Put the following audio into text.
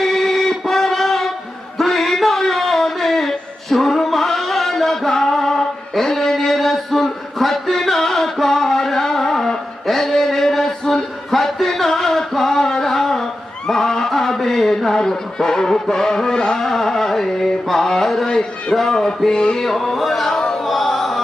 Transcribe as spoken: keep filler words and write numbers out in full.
পরা দুই নয়নে সুরমা লাগা, এলেন রসুল খতনা করা, এলেন রসুল খতনা করা, মা আমেনার ও করায় বারোই রবিউল।